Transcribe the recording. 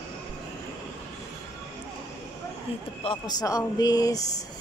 Dito po ako sa office.